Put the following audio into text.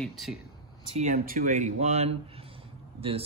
TM281, the